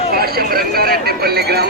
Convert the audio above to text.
పాశం రంగారెడ్డిపల్లి గ్రామం.